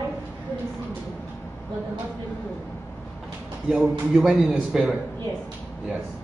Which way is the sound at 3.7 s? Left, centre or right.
Centre.